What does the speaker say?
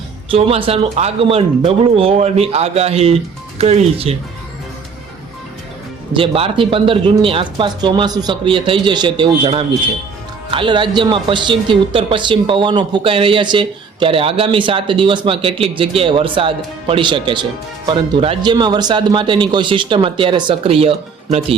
ચોમાસાનું આગમન નબળું હોવાની આગાહી કરી છે, જે 12થી 15 જૂનની આસપાસ ચોમાસું સક્રિય થઈ જશે તેવું જણાવ્યું છે. હાલ રાજ્યમાં પશ્ચિમથી ઉત્તર પશ્ચિમ પવનો ફૂંકાઈ રહ્યા છે, ત્યારે આગામી 7 દિવસમાં કેટલીક જગ્યાએ વરસાદ પડી શકે છે, પરંતુ રાજ્યમાં વરસાદ માટેની કોઈ સિસ્ટમ અત્યારે સક્રિય નથી.